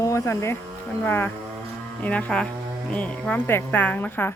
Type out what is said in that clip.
ว่าซั่นเด้มันว่า นี่นะคะ นี่ความแตกต่างนะคะ